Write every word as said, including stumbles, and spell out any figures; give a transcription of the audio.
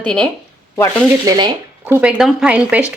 तिने वाटून घेतलेलं आहे. खूप एकदम फाईन पेस्ट.